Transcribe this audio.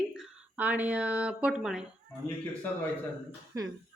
आणि पोटमाळे. आणि एक एक सजवायचं. हम्म.